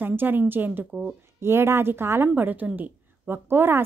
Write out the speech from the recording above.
సంచరించేందుకు ఏడాది కాలం పడుతుంది. ఒక్కో రాశి.